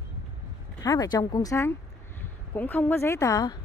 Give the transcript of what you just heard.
Hai vợ chồng cùng sang, cũng không có giấy tờ.